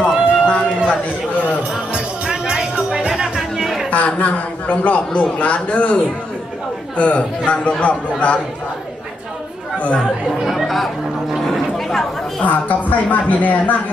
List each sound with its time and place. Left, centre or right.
0.0 s a sound: left
1.7 s music: right
3.9 s a man's voice: left
7.0 s a man's voice: left
9.9 s speech: centre
11.4 s a sound: centre
12.4 s speech: left